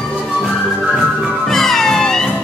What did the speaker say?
(no speech)